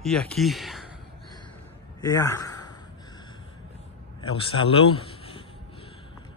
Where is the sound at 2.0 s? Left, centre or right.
Centre.